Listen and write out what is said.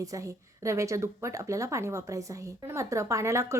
आहे. रव्याच्या दुप्पट आपल्याला पाणी वापरायचं आहे. पण मात्र पाण्याला.